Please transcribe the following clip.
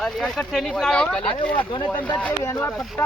એક જ થેલી જ લાવ્યો. અરે વાંધો નહીં, તમે તાર જે વેણવા ફટ્ટા.